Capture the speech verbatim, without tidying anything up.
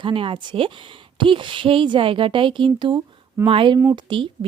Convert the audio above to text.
আছে, ঠিক সেই জায়গাটায় কিন্তু মায়ের মূর্তি।